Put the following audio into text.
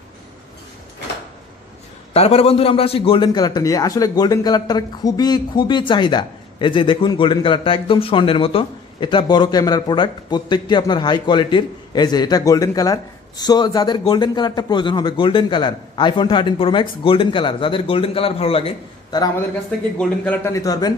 তারপরে বন্ধুরা আমরা আসি গোল্ডেন কালারটা নিয়ে। আসলে গোল্ডেন কালারটার খুবই খুবই চাহিদা। এই যে দেখুন গোল্ডেন কালারটা একদম স্বর্ণের মতো। এটা বড় ক্যামেরার প্রোডাক্ট, প্রত্যেকটি আপনার হাই কোয়ালিটির। এই যে এটা golden colour. So যাদের গোল্ডেন কালারটা প্রয়োজন হবে, golden colour iPhone 13 Pro Max golden colour, যাদের গোল্ডেন কালার ভালো লাগে তারা আমাদের কাছ থেকে গোল্ডেন কালারটা নিতে পারবেন।